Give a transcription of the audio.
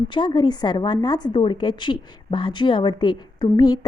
आमच्या घरी सर्वांनाच दोडक्याची भाजी आवडते. तुम्ही.